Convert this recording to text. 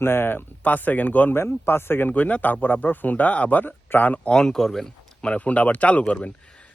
5 second গণবেন, 5 second গইনা তারপর আপনার ফোনটা আবার টার্ন অন করবেন, মানে ফোনটা আবার চালু করবেন।